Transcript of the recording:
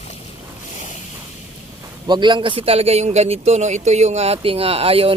Wag lang kasi talaga yung ganito, no. Ito yung ating ayaw.